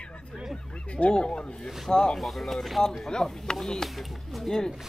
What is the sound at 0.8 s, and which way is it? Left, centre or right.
Speech, left.